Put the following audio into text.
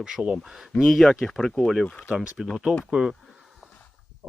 В шолом. Ніяких приколів там з підготовкою.